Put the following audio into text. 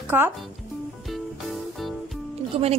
Cup. इनको मैंने।